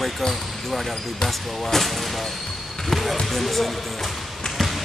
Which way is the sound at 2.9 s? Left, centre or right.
Centre.